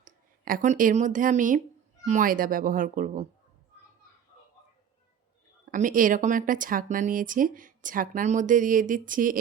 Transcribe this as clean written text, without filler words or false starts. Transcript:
এখন এর মধ্যে আমি ময়দা ব্যবহার করব। আমি এরকম একটা ছাকনা নিয়েছি, ছাকনার মধ্যে দিয়ে দিচ্ছি।